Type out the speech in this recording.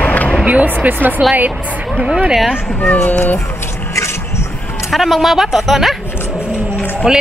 Views Christmas lights. Oh, dia. Oh. Hara magmabato to na. Uli.